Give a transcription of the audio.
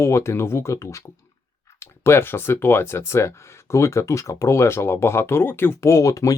Нову катушку. Перша ситуація — це коли катушка пролежала багато років, по от моїй.